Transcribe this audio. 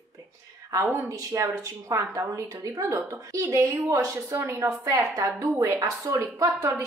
A 11,50 € un litro di prodotto. I Day Wash sono in offerta 2 a soli 14,50 €.